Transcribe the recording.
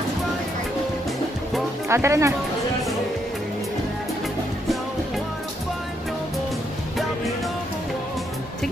Ah, tara na.